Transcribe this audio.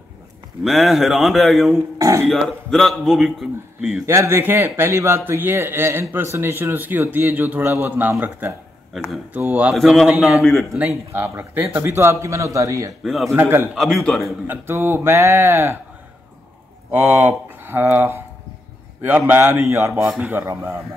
मैं हैरान रह गया हूँ कि यार, जरा वो भी प्लीज। यार देखें, पहली बात तो ये इम्पर्सनेशन उसकी होती है जो थोड़ा बहुत नाम रखता है। अच्छा। तो आप अच्छा, हम नाम नहीं रखते। नहीं, आप रखते हैं, तभी तो आपकी मैंने उतारी है। नहीं, आपने नकल। अभी उतारे अभी। तो मैं यार मैं नहीं यार बात नहीं कर रहा मैं।